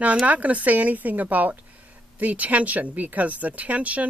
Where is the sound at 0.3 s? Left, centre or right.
Right.